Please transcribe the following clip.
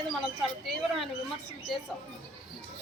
మనం చాలా తీవ్రమైన విమర్శలు చేసాం.